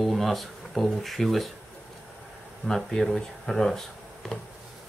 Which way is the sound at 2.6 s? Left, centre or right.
Centre.